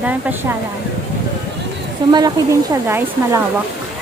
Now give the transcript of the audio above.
Daming pasyalan. So, malaki din siya guys. Malawak.